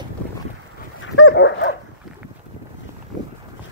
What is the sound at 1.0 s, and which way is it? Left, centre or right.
Dog, left.